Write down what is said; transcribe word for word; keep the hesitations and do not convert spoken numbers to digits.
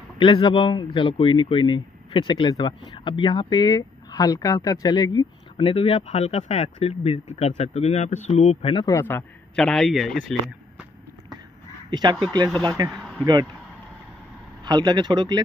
Clutch दबाओ, चलो कोई नहीं कोई नहीं, फिर से क्लच दबा। अब यहाँ पे हल्का हल्का चलेगी, नहीं तो भी आप हल्का सा एक्सीलेट भी कर सकते हो, क्योंकि यहाँ पे स्लोप है ना, थोड़ा सा चढ़ाई है, इसलिए। स्टार्ट करो क्लच दबा के, गुड। हल्का के छोड़ो क्लच।